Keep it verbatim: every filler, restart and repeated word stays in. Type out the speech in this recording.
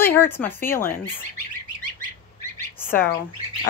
Really hurts my feelings. So I